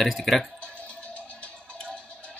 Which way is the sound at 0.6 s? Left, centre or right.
Left.